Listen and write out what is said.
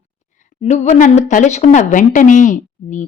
నువ్వు నన్ను తలుచుకున్న వెంటనే నీ